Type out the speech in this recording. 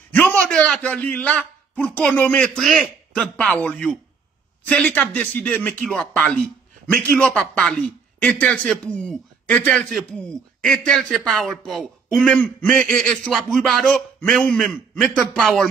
Yon moderatè li la pou l kwonometre tan pawòl yo. Se li k ap deside men ki lè w ap pale, men ki lè w p ap pale. Entèl se pou ou, entèl se pou ou, entèl se pawòl pa w. Ou menm, men e si w ap rebuttal, men ou menm, men tan pawòl.